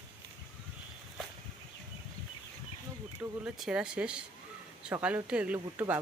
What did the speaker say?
ভুট্টোগুলো ছেঁড়া শেষ। সকালে উঠে এগুলো ভুট্টো।